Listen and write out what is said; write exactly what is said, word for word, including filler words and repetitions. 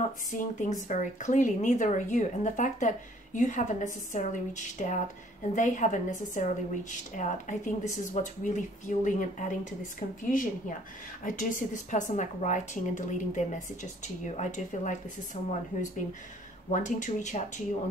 Not seeing things very clearly, neither are you. And the fact that you haven't necessarily reached out and they haven't necessarily reached out, I think this is what's really fueling and adding to this confusion here. I do see this person like writing and deleting their messages to you. I do feel like this is someone who's been wanting to reach out to you on